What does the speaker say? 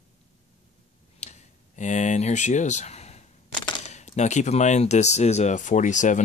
And here she is. Now keep in mind this is a 47